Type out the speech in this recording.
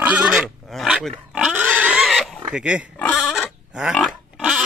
Tú primero. Ah, bueno. ¿Qué qué? Ah.